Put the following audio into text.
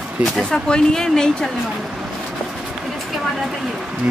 ठीक है। ऐसा कोई नहीं है नहीं चलने वाला। फिर इसके बाद आता है ये।